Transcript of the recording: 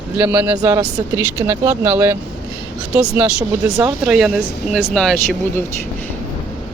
Для мене зараз це трішки накладно, але хто знає, що буде завтра, я не знаю, чи будуть.